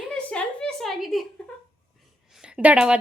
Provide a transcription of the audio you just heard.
ನೀನು ಸೆಲ್ಫಿಶ್ ಆಗಿದೀಯ. ದಡವ.